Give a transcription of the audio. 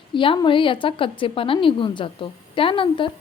यामुळे याचा कच्चेपणा निघून जातो. त्यानंतर.